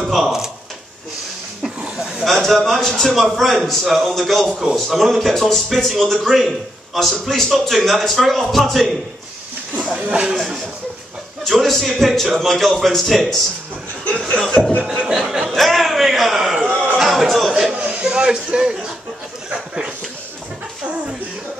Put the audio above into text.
Par. And I actually took my friends on the golf course, and one of them kept on spitting on the green. I said, please stop doing that, it's very off-putting. Do you want to see a picture of my girlfriend's tits? There we go! Now we're talking. Nice tits.